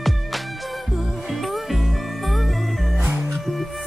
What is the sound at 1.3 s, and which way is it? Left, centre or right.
Music, centre.